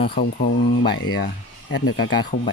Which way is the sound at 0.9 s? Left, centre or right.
Left.